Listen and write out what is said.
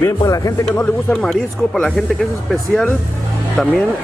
Bien, para la gente que no le gusta el marisco, para la gente que es especial, también.